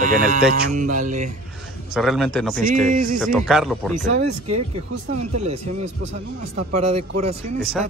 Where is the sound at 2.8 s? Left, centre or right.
Right.